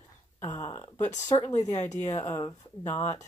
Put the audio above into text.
But certainly the idea of not